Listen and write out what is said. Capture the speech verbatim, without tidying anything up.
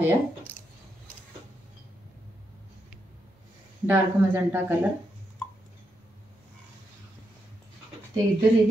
ہویا، dark magenta colour. تے ایدھر ایہدی۔